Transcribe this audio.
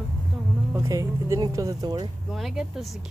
Okay, they didn't close the door. You wanna get the security?